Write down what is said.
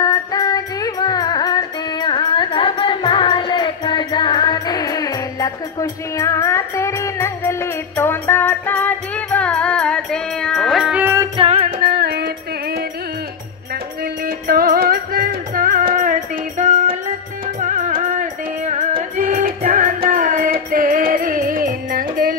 दाता जी वार दियां, सब माल खजाने लख खुशियां तेरी नंगली तो दाता जी वार दियां। ओ जी चाहना है तेरी नंगली तो संसार दी दौलत वार दियां। जी चाहना है तेरी नंगली।